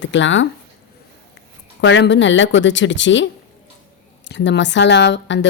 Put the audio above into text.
சேர்த்துக்கலாம். குழம்பு நல்லா கொதிச்சிடுச்சு. அந்த மசாலா அந்த